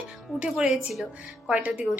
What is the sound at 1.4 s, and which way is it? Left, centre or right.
Speech, right.